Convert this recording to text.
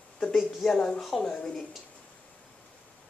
The big yellow hollow in it.